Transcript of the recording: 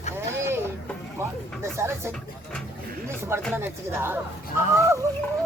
ஏய், இந்த சிலை இங்கிலீஷ் படத்துல நடிச்சுக்குதா?